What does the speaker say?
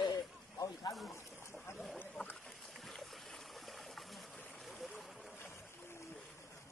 เอาอีกครั้งหนึ่ง